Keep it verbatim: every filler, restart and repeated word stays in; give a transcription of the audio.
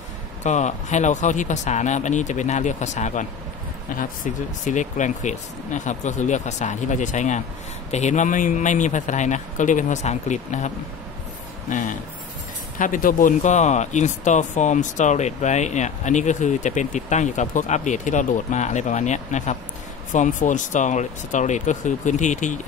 ก็ให้เราเข้าที่ภาษานะครับ อันนี้จะเป็นหน้าเลือกภาษาก่อนนะครับ select language นะครับ ก็คือเลือกภาษาที่เราจะใช้งาน จะเห็นว่าไม่ไม่มีภาษาไทยนะ ก็เลือกเป็นภาษาอังกฤษนะครับอ่าถ้าเป็นตัวบนก็ install from storage ไว้เนี่ย อันนี้ก็คือจะเป็นติดตั้งอยู่กับพวกอัปเดตที่เราโหลดมาอะไรประมาณนี้นะครับ from phone storage ก็คือพื้นที่ที่